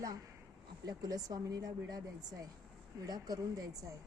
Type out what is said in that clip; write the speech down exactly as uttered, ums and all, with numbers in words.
आपल्या कुलस्वामिनीला विडा द्यायचा आहे, विडा करून द्यायचा आहे.